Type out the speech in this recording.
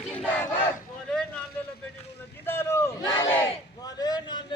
వాళ్ళే 4 నెలల పెండింగ్ ఉన్న జీతాలు, వాళ్ళే 4.